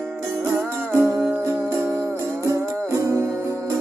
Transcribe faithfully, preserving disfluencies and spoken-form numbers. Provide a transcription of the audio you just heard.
(no speech)